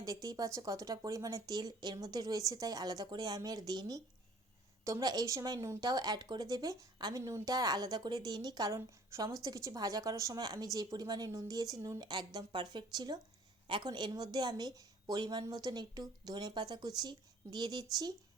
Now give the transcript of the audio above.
দেখতেই পাচ্ছ কতটা পরিমাণে তেল এর মধ্যে রয়েছে, তাই আলাদা করে আমি আর দিইনি। তোমরা এই সময় নুনটাও অ্যাড করে দেবে। আমি নুনটা আর আলাদা করে দিইনি, কারণ সমস্ত কিছু ভাজা করার সময় আমি যেই পরিমাণে নুন দিয়েছি নুন একদম পারফেক্ট ছিল। এখন এর মধ্যে আমি পরিমাণ মতন একটু ধনে পাতা কুচি দিয়ে দিচ্ছি।